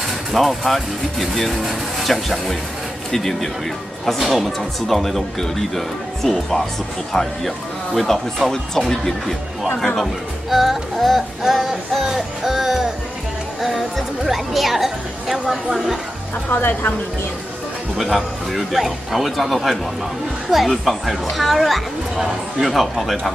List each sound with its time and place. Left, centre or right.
0.3 s speech: centre
10.5 s speech: centre
11.4 s music: centre
13.6 s speech: centre
16.4 s speech: left
17.9 s speech: centre
22.1 s music: centre
22.7 s speech: centre